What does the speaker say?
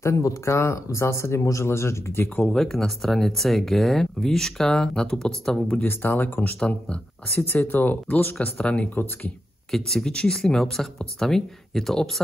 Ten bod K v zásade môže ležať kdekoľvek na strane CG, výška na tú podstavu bude stále konštantná. A síce je to dĺžka strany kocky. Keď si vyčíslime obsah podstavy, je to obsah